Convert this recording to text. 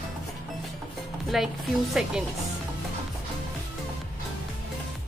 Like few seconds.